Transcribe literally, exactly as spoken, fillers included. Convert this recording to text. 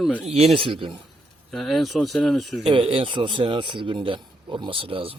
Mü? Yeni sürgün. Yani en son senenin sürgünü. Evet, en son senenin sürgünden olması lazım.